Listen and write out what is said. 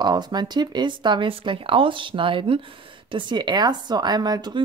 Aus. Mein Tipp ist, da wir es gleich ausschneiden, dass ihr erst so einmal drüber